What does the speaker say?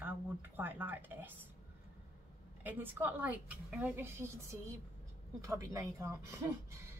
I would quite like this. And it's got like, I don't know if you can see, you probably, no you can't.